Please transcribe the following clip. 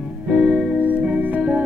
(no speech)